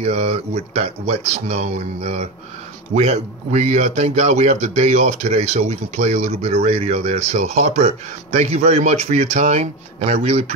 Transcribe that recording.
With that wet snow, and we thank God we have the day off today so we can play a little bit of radio there. So Harper, thank you very much for your time, and I really appreciate.